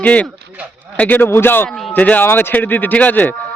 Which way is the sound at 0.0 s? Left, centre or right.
Left.